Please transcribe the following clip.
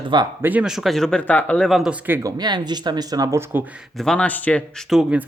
Będziemy szukać Roberta Lewandowskiego. Miałem gdzieś tam jeszcze na boczku 12 sztuk, więc